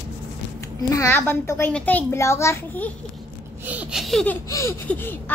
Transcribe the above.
हाँ बन तो गई मैं तो एक ब्लॉगर।